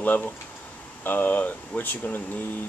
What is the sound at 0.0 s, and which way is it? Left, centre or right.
Speech, left.